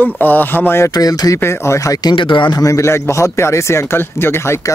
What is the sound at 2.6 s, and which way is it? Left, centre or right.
Speech, left.